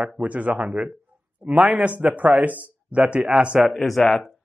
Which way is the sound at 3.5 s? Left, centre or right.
Centre.